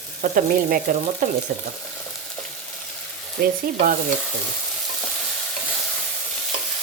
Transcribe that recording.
మొత్తం meal maker మొత్తం వేసేద్దాం. వేసి బాగా వేపుకుందాం.